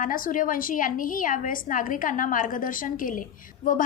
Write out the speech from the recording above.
नाना सूर्यवंशी यांनीही यावेळेस नागरिकांना मार्गदर्शन केले व.